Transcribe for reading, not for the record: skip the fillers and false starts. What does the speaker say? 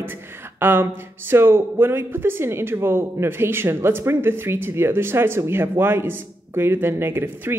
So when we put this in interval notation, let's bring the 3 to the other side. So we have y is greater than negative 3.